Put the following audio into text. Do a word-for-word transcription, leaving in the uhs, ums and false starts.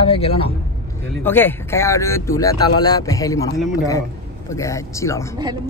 ไปกี่แล้วเนาะ โอเคใครเอาดูแล้วตาเราแล้วไปเฮลิมเนาะ ไปแกจีแล้ว。